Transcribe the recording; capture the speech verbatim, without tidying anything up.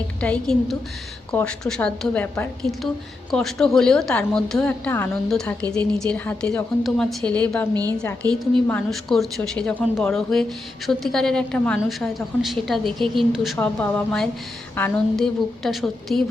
অনেকটাই কিন্তু কষ্টসাধ্য ব্যাপার। কিন্তু কষ্ট হলেও তার মধ্যেও একটা আনন্দ থাকে যে নিজের হাতে যখন তোমার ছেলে বা মেয়ে যাকেই তুমি মানুষ করছো, সে যখন বড় হয়ে সত্যিকারের একটা মানুষ হয়, তখন সেটা দেখে কিন্তু সব বাবা মায়ের আনন্দে বুকটা সত্যিই।